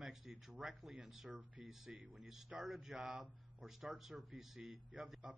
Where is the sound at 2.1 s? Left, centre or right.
Centre.